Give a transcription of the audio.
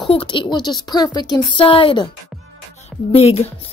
Cooked, it was just perfect inside. Big.